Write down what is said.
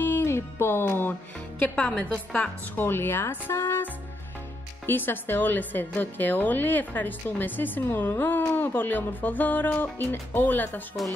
Λοιπόν, και πάμε εδώ στα σχόλιά σας. Είσαστε όλες εδώ και όλοι. Ευχαριστούμε εσείς, πολύ όμορφο δώρο. Είναι όλα τα σχόλια.